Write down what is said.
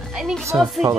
I think mostly